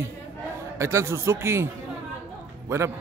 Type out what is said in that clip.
Ahí está el Suzuki. Buena.